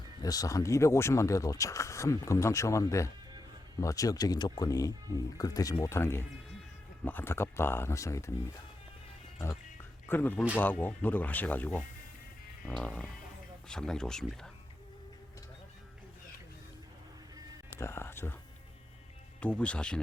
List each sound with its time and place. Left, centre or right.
0.2 s speech: centre
10.1 s speech: centre
17.7 s speech: centre
19.4 s speech: centre